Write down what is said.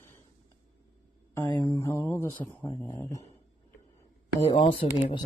I'm a little disappointed. They also gave us